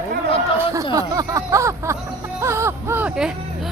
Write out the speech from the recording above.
너무 아까웠나? 예.